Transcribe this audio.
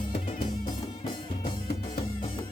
(no speech)